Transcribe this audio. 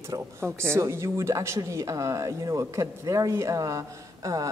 Okay. So you would actually, cut very